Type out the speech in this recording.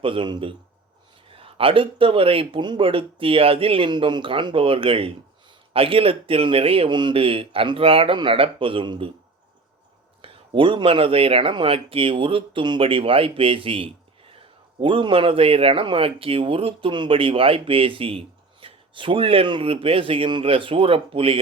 நடப்பதுண்டு. அடுத்தவரை புண்படுத்தி அதில் இன்பம் காண்பவர்கள் அகிலத்தில் நிறைய உண்டு, அன்றாடம் நடப்பதுண்டு. உள்மனதை ரணமாக்கி உறுத்தும்படி வாய் பேசி, உள்மனதை ரணமாக்கி உறுத்தும்படி வாய் பேசி சுள்ளென்று பேசுகின்ற சூரப்புலிகள்.